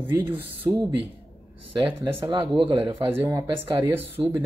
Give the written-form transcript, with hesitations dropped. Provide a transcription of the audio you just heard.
Vídeo sub, certo? Nessa lagoa, galera, fazer uma pescaria sub.